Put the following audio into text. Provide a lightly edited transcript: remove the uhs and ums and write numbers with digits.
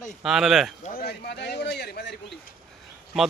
ആനല്ലേ?